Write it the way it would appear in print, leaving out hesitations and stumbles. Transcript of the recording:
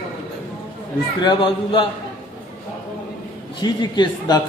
दुसऱ्या बाजूला ही जी केस दाखल.